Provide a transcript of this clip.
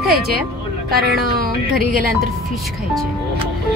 खायचे, कारण घरी गेल्यानंतर फिश खायचे.